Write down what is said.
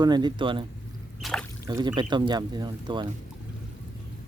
หน่อยดิตัวหนึ่ง เดี๋ยวก็จะไปต้มยำที่นั่นตัวหนึ่ง